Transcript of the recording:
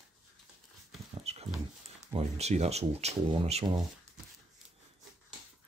That's coming. Well, you can see that's all torn as well.